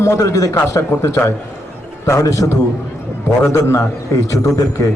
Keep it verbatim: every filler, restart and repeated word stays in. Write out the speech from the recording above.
মধ্যে যদি কাজটা করতে চায়, তাহলে শুধু বড়দের না, এই ছোটদেরকে।